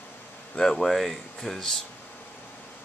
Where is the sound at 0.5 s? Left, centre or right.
Centre.